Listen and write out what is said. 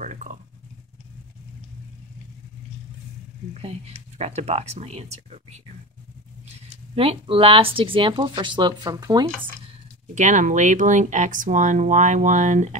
Vertical. Okay, forgot to box my answer over here. All right, last example for slope from points. Again, I'm labeling x1, y1,